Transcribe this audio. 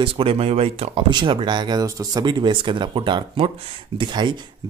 इसको MIUI का official update आया गया दोस्तों, सभी डिवाइस के अंदर आपको डार्क मोड दिखाई।